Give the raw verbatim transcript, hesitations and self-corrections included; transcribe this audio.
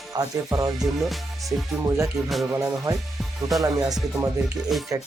হাতে পরার জন্য সেফটি মোজা কীভাবে বানানো হয়, টোটাল আমি আজকে তোমাদেরকে এই ফ্যাক্টরি।